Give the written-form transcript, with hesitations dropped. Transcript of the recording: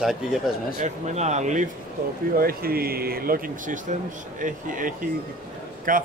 Για πες μας. Έχουμε ένα lift το οποίο έχει locking systems, έχει κάθε